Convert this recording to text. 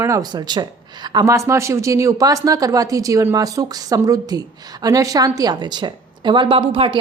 અવસર છે. આ માસમાં શિવજીની ઉપાસના કરવાથી જીવનમાં સુખ, સમૃદ્ધિ અને શાંતિ આવે છે. અહેવાલ બાબુ ભાટિયા.